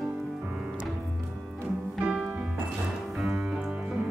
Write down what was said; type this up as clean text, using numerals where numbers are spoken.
(no speech)